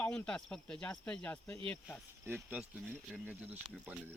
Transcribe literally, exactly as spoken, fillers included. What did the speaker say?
पाऊण तास फक्त, जास्तीत जास्त एक तास. एक तास तुम्ही रेनगनच्या दुसरीकडे पाणी.